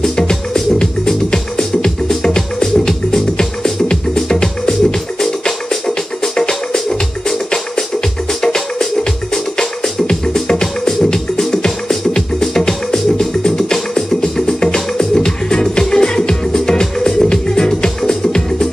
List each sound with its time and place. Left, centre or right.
0.1 s music: centre
9.3 s music: centre